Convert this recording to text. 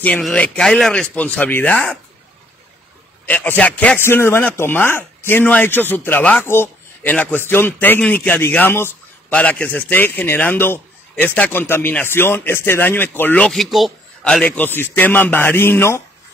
Quien recae la responsabilidad. O sea, ¿qué acciones van a tomar? ¿Quién no ha hecho su trabajo en la cuestión técnica, digamos, para que se esté generando esta contaminación, este daño ecológico al ecosistema marino?